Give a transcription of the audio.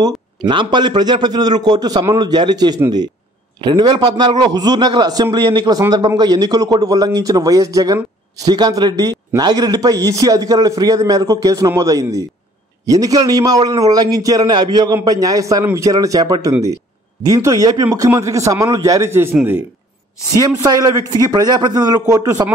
నాంపల్లి ప్రజాప్రతినిధుల కోర్టు సమన్లు జారీ చేసింది. 2014లో హుజూర్ నగర్ అసెంబ్లీ ఎన్నికల సందర్భంగా ఎన్నికల కోడ్ ఉల్లంఘించిన వైఎస్ జగన్, శ్రీకాంత్ రెడ్డి, నాగిరెడ్డిపై ఈసీ అధికారుల ఫిర్యాదు మేరకు కేసు నమోదైంది. ఎన్నికల నియమావళిని ఉల్లంఘించారనే అభియోగంపై న్యాయస్థానం విచారణ చేపట్టింది. దీంతో ఏపీ ముఖ్యమంత్రికి సమన్లు జారీ చేసింది. సీఎం స్థాయిలో వ్యక్తికి ప్రజాప్రతినిధుల కోర్టు సమన్లు.